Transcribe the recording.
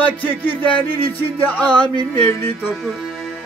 Çekirdeğinin içinde amin mevlid okur.